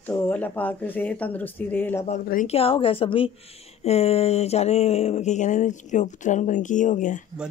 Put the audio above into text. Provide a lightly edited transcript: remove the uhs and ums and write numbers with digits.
तो अल्लाह पाक सेहत तंदुरुस्ती दे। अल्लाह पाक, पता नहीं क्या हो गया सभी चारे, की कहते हैं, ਪਿਓ ਪੁੱਤਰਾਂ ਨੂੰ ਪਤਾ ਨਹੀਂ ਕੀ ਹੋ ਗਿਆ।